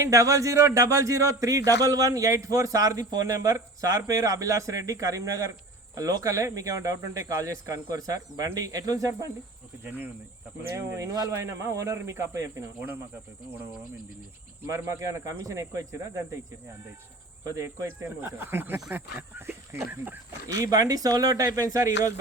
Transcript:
900031184 సార్ది phone number. Sir పేరు అభిలాష్ రెడ్డి, కరీంనగర్ లోకలే. మీకు ఏమైనా డౌట్ ఉంటే కాల్ చేసి కనుక్కోరు సార్. బండి ఎట్లుంది సార్ బండి? ఒక జెన్యున్ ఉంది. మేము ఇన్వాల్వ్ అయినామా? ఓనర్ మీకు అప్ప చెప్పినాం? ఓనర్ మాకు అప్ప, ఓనర్ మేము డీల్ చేసుకున్నాం. మరి మాకు ఏమైనా కమిషన్ ఎక్కువ ఇచ్చిరా, గంత ఇచ్చిరా? అంతే ఇచ్చాం. కొద్దిగా ఎక్కువ ఇస్తే ఏమో సార్. ఈ బండి సోల్డ్ అవుట్ అయిపోయింది సార్ ఈరోజు.